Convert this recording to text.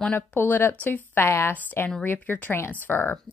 Want to pull it up too fast and rip your transfer.